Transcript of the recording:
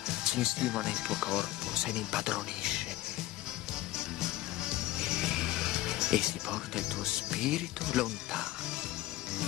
Si insinua nel tuo corpo, se ne impadronisce e si porta il tuo spirito lontano.